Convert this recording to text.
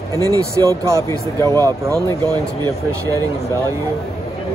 And any sealed copies that go up are only going to be appreciating in value.